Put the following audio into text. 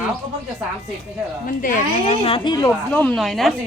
เอาก็เพิ่งจะ30ไม่ใช่เหรอ มันแดดนะคะหาที่หลบร่มหน่อยนะ